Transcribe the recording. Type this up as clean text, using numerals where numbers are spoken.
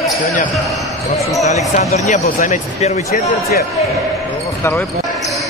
Сегодня, в общем-то, Александр не был заметен в первой четверти, но во второй.